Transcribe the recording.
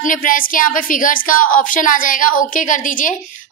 आपने प्रेस किया, यहाँ पे फिगर्स का ऑप्शन आ जाएगा, ओके कर दीजिए।